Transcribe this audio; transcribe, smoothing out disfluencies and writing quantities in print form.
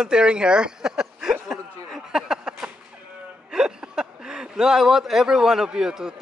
Volunteering here. Volunteering. No, I want every one of you to.